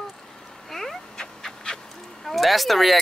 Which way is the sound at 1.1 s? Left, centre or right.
Centre.